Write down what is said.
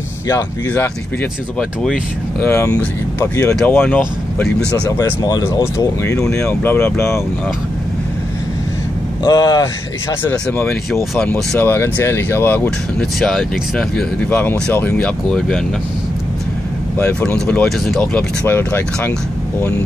Ja, wie gesagt, ich bin jetzt hier soweit durch. Die Papiere dauern noch, weil die müssen das auch erstmal alles ausdrucken, hin und her und bla bla bla und ach. Ich hasse das immer, wenn ich hier hochfahren muss, aber ganz ehrlich, aber gut, nützt ja halt nichts, ne? Die Ware muss ja auch irgendwie abgeholt werden, ne? Weil von unseren Leuten sind auch, glaube ich, 2 oder 3 krank und